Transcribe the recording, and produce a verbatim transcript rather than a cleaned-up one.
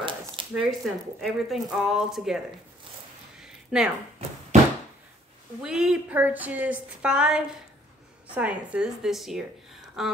Us. Very simple. Everything all together. Now, we purchased five sciences this year. Um,